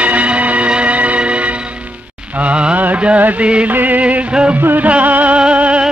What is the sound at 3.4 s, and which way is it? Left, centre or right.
Music, right.